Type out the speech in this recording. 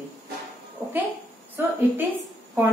Okay, so it is.